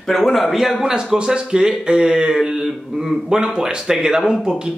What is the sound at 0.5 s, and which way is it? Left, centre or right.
Speech, centre.